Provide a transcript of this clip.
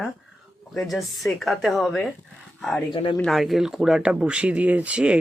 ওকে just সেকাতে হবে। আর এখানে আমি নারকেল কুড়াটা বসিয়ে দিয়েছি।